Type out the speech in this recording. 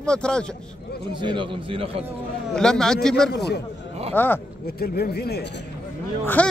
ما تراجعش. غمزينه غمزينه خالتي. لا ما عندي ما نقول. والتلفين فين؟ خير.